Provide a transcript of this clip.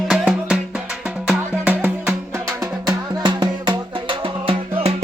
తాగమరసి ఉన్నమంటే ప్రాణాలే పోతాయో.